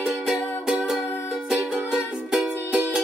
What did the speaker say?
The world's evilest pity.